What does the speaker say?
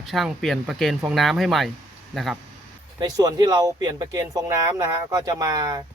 ช่างเปลี่ยนประเกนฟองน้ำให้ใหม่นะครับ ในส่วนที่เราเปลี่ยนประเกนฟองน้ำนะฮะก็จะมา